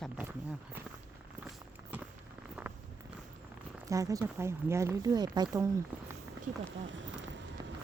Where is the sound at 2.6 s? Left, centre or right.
Centre.